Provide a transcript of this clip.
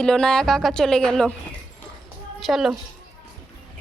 দিল না, একা একা চলে গেল। চলো।